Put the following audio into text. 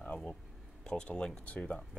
I will post a link to that